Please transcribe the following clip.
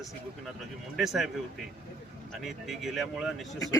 श्री गोपीनाथरावजी मुंडे साहेब हे होते आणि ते गेल्यामुळं निश्चित.